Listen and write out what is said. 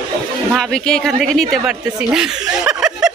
ভাবিকে এখান থেকে নিতে পারতেছি না।